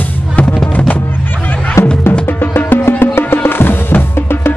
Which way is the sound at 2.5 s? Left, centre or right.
Left.